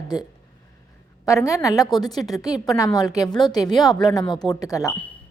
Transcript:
பாருங்கள், நல்லா கொதிச்சிட்ருக்கு. இப்போ நம்மளுக்கு எவ்வளோ தேவையோ அவ்வளோ நம்ம போட்டுக்கலாம்.